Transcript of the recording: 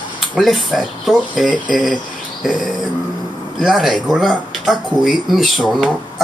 L'effetto è la regola a cui mi sono